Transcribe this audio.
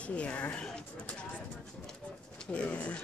Here. Yeah.